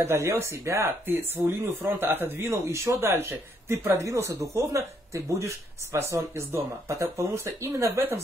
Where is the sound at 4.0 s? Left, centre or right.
Right.